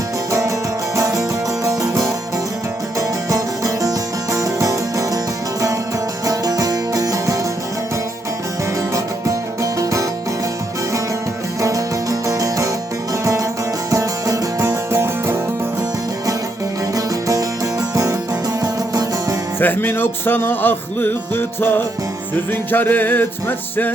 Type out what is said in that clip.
Fehmi noksana aklı gıta, sözün kar etmezse.